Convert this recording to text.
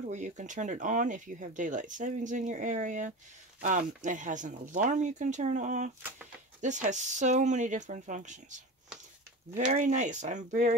Where you can turn it on if you have daylight savings in your area. It has an alarm you can turn off. This has so many different functions. Very nice. I'm very